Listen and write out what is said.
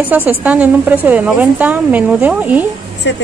Esas están en un precio de 90 menudeo y